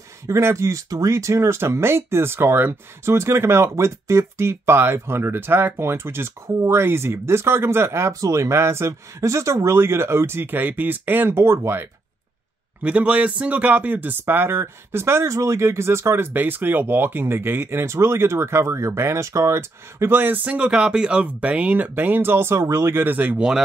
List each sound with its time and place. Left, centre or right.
0.3 s speech: right
12.8 s speech: centre; by 20.1 s right
20.1 s speech: right